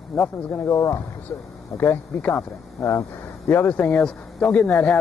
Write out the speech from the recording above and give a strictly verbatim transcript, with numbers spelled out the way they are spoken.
Nothing's gonna go wrong. Okay? Be confident. Um, the other thing is, don't get in that habit.